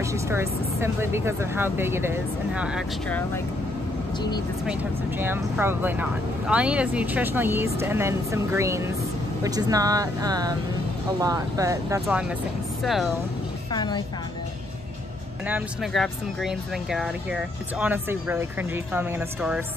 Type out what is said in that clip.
Grocery stores simply because of how big it is and how extra. Like, do you need this many types of jam? Probably not. All I need is nutritional yeast and then some greens, which is not a lot, but that's all I'm missing. So, finally found it. Now I'm just gonna grab some greens and then get out of here. It's honestly really cringy filming in a store.